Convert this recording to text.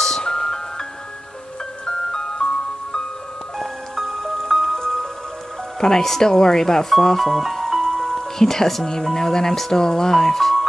But I still worry about Fawful. He doesn't even know that I'm still alive.